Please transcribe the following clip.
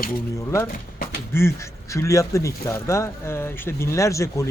Bulunuyorlar. Büyük, külliyatlı miktarda işte binlerce koli.